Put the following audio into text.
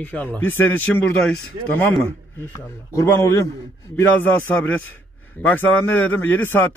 İnşallah. Biz senin için buradayız. Tamam mı? İnşallah. Kurban olayım. Biraz daha sabret. Bak sana ne dedim? 7 saat.